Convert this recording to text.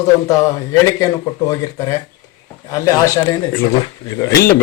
ಅಂತ ಹೇಳಿಕೆಯನ್ನು ಕೊಟ್ಟು ಹೋಗಿರ್ತಾರೆ. ಅಲ್ಲಿ ಆ ಶಾಲೆಯಿಂದ. ಇಲ್ಲ.